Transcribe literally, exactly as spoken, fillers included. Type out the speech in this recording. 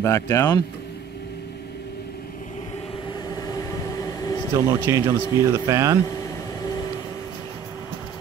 Back down. Still no change on the speed of the fan.